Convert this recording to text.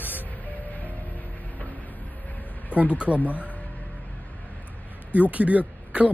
Quando clamar. Eu queria clamar.